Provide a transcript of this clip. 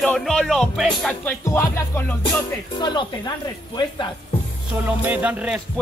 No lo pescas, pues tú hablas con los dioses, solo te dan respuestas. Solo me dan respuestas.